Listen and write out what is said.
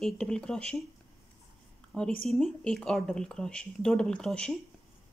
एक double crochet और इसी में एक और डबल क्रोशे, दो डबल क्रोशे।